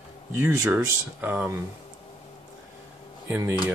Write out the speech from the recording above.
Users in the